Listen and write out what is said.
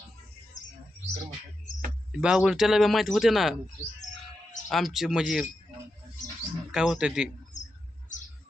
बाबू त्याला बी माहिती होते ना आमचे, म्हणजे काय होतं ते.